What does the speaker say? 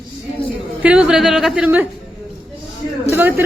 திரும்ப பிரதர், திரும்ப இந்த பக்கம்.